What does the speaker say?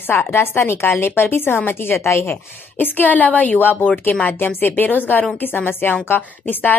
रास्ता निकालने पर भी सहमति जताई है। इसके अलावा युवा बोर्ड के माध्यम से बेरोजगारों की समस्याओं का निस्तारण।